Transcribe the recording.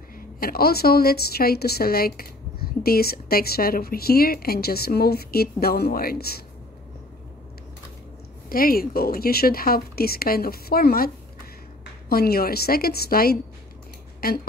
And also, let's try to select this text right over here and just move it downwards. There you go. You should have this kind of format on your second slide. And